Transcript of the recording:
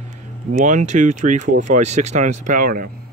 1, 2, 3, 4, 5, 6 times the power now.